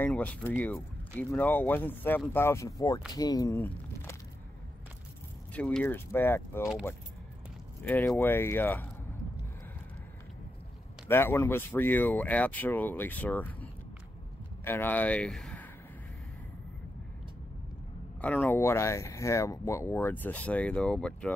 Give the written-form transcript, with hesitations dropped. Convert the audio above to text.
Was for you, even though it wasn't 7014 2 years back though. But anyway, that one was for you, absolutely, sir. And I don't know what I have, what words to say though, but.